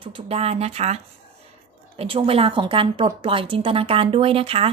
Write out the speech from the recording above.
ทุกๆด้านนะคะ เป็นช่วงเวลาของการปลดปล่อยจินตนาการด้วยนะคะ